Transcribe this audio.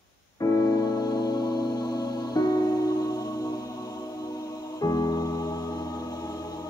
(no speech)